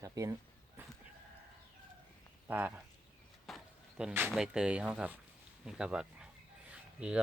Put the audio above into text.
ก็เป็น ป่า ต้นใบเตยเฮาครับ นี่ก็บัก เอือ